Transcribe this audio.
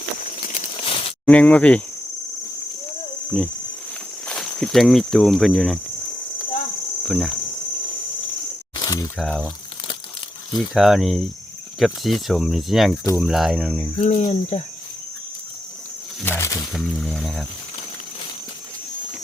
หนึ่งมาพี่ นี่ คือจังมีตูมเพิ่นอยู่นั่น พุ่นนะ สีขาว สีขาวนี่กับสีส้มนี่สิยังตูมหลายหน่อยหนึ่ง แม่นจ้ะ ลายเป็นก็มีเนี่ยนะครับ